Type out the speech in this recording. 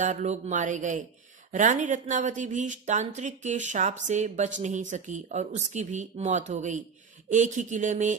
लोग मारे गए। रानी रत्नावती भी तांत्रिक के शाप से बच नहीं सकी और उसकी भी मौत हो गई। एक ही किले में।